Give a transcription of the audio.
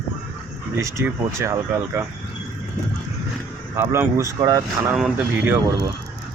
বৃষ্টি পড়ছে হালকা হালকা। ভাবলাম গুসকরা থানার মধ্যে ভিডিও করব।